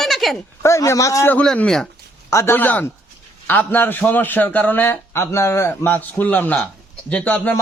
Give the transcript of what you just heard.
না কেন? এই মিয়া, মাস্কটা খুলেন মিয়া। কই আর দাঁড়ান। যান? আপনার সমস্যার কারণে আপনার মাস্ক খুললাম না, যেহেতু আপনার।